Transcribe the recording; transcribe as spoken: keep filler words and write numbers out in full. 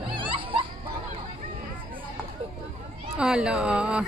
Alah.